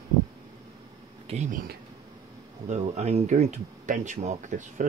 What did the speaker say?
Gaming. Although I'm going to benchmark this first.